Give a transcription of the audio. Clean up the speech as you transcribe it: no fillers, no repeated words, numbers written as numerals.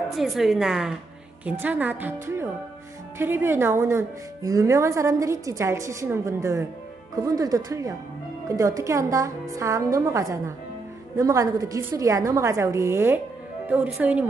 그치 소윤아? 괜찮아. 다 틀려. 텔레비에 나오는 유명한 사람들 있지, 잘 치시는 분들. 그분들도 틀려. 근데 어떻게 한다? 싹 넘어가잖아. 넘어가는 것도 기술이야. 넘어가자 우리. 또 우리 소윤이.